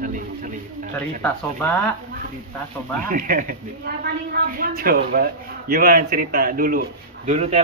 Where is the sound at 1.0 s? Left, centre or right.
Centre.